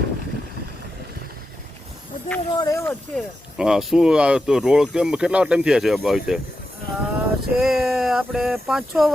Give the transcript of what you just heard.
બધો રોડ એવો જ છે. હા, શું આ તો રોડ કેમ કેટલા ટાઈમથી છે આ રીતે? છે આપણે 5-6.